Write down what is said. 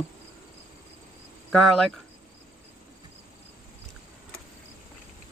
Garlic.